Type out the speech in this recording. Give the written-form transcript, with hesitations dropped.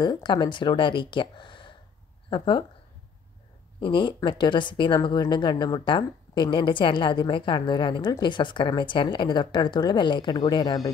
കമൻസിലൂടെ അറിയിക്കുക. അപ്പോൾ ഇനി മറ്റൊരു റെസിപ്പി നമുക്ക് വീണ്ടും കണ്ടുമുട്ടാം. പിന്നെ എന്റെ ചാനൽ ആദ്യമായി കാണുന്നവരാണെങ്കിൽ please subscribe my channel. എന്റെ തൊട്ടടുത്തുള്ള ബെല്ലൈക്കൺ കൂടി എനാബിൾ.